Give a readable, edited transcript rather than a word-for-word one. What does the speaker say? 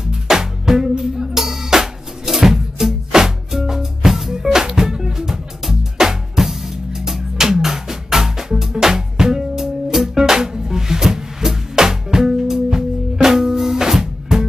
(no speech)